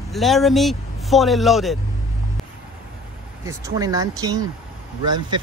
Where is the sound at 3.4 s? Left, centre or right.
Centre.